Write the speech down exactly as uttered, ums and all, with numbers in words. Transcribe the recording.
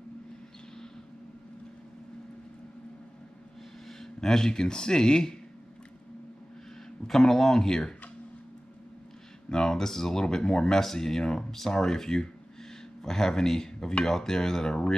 And as you can see, we're coming along here. Now, this is a little bit more messy, you know, I'm sorry if you, if I have any of you out there that are really